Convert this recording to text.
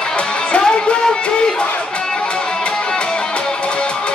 成功。